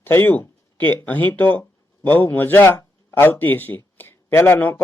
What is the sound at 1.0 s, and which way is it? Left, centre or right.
A man's voice, left.